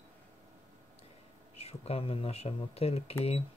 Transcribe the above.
Szukamy nasze motylki.